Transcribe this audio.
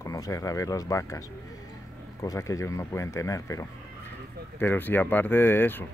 Conocer, a ver las vacas, cosa que ellos no pueden tener, pero si aparte de eso.